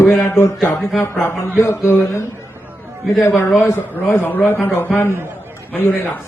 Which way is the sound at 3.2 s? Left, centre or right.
Left.